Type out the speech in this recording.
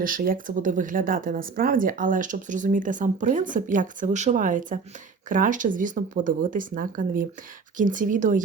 Як це буде виглядати насправді, але щоб зрозуміти сам принцип, як це вишивається, краще, звісно, подивитись на канві. В кінці відео.